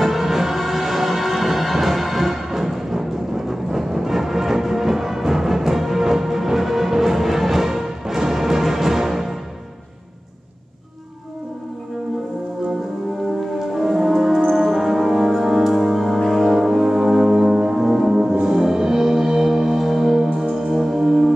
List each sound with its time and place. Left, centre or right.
0.0 s music: centre
13.6 s music: centre
18.3 s music: centre